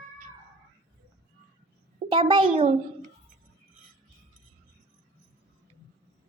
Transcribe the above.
W.